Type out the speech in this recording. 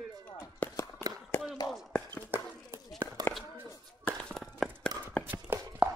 Just play them over.